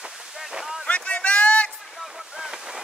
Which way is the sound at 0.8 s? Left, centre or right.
Left.